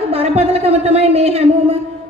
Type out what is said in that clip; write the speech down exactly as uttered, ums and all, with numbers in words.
බරපතලකම තමයි මේ හැමෝම.